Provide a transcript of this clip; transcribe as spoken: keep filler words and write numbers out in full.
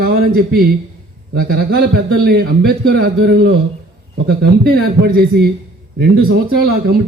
కావాలని చెప్పి రకరకాల పెద్దల్ని అంబేద్కర్ ఆధ్వర్యంలో ఒక కమిటీని ఏర్పాటు చేసి రెండు సంవత్సరాలు ఆ కమిటీ.